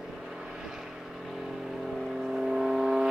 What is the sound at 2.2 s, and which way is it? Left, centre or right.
Vehicle, centre.